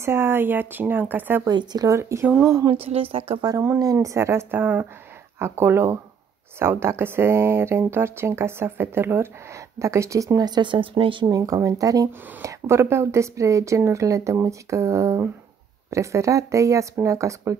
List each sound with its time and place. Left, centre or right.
0.0 s speech: right
1.5 s speech: right
1.9 s speech: right
2.4 s a woman's voice: right
11.2 s speech: right